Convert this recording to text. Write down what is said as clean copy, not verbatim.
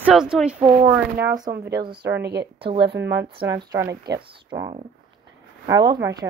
2024, and now some videos are starting to get to 11 months, and I'm starting to get strong. I love my channel.